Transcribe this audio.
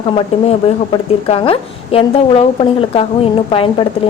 மட்டுமே உபயோகப்படுத்தியிருக்காங்க. எந்த உழவு பணிகளுக்காகவும் இன்னும் பயன்படுத்தலை.